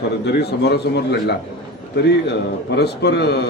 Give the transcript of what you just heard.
जरी समोरासमोर लढला तरी परस्पर.